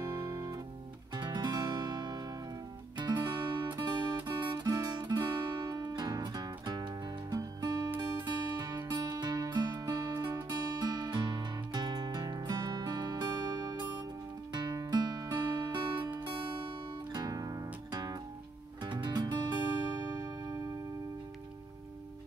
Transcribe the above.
(no speech)